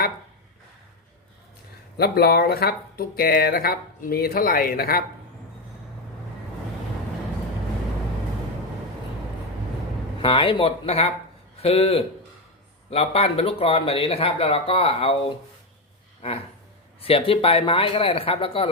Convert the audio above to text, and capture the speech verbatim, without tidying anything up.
รับ รับรองนะครับ ตุ๊กแกนะครับ มีเท่าไหร่นะครับ หายหมดนะครับ คือ เราปั้นเป็นลูกกรอนแบบนี้นะครับ แล้วเราก็เอา อ่ะเสียบที่ปลายไม้ก็ได้นะครับ แล้วก็